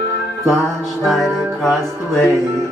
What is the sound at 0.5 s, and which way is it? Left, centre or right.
Music, centre.